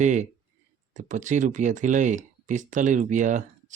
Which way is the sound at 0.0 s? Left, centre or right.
Right.